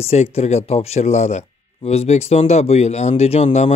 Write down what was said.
Sektorga topshiriladi. O'zbekistonda bu yil Andijon.